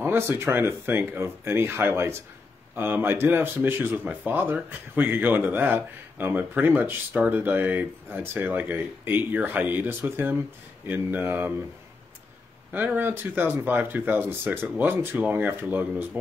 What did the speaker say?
Honestly trying to think of any highlights. I did have some issues with my father. We could go into that. I pretty much started I'd say like a 8-year hiatus with him in right around 2005, 2006. It wasn't too long after Logan was born.